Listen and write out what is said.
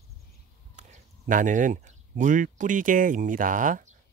나는 물 뿌리개입니다.